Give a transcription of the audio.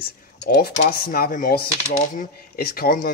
Aufpassen auch beim Ausschrauben, es kann dann